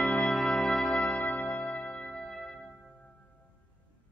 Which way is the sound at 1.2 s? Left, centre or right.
Left.